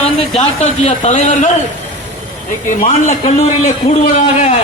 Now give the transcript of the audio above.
வந்து ஜாக்டோ ஜியோ தலைவர்கள் மாநில கல்லூரியிலே கூடுவதாக.